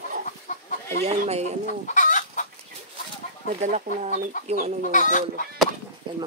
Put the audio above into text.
Ayan, may ano. Nadala ko na yung ano, yung bolo. Yan.